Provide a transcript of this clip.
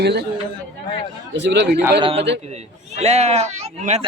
જસુ video. એટલે મેં.